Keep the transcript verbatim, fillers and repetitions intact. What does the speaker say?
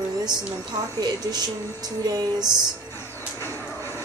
This and then Pocket Edition, two days.